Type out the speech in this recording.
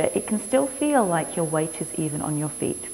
It can still feel like your weight is even on your feet.